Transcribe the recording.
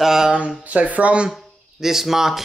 So from this mark